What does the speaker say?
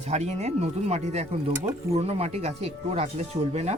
ঝাড়িয়ে নিয়ে নতুন মাটিতে এখন দেবো। পুরোনো মাটি গাছে একটুও রাখলে চলবে না।